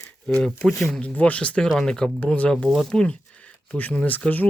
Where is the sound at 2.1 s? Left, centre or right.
Centre.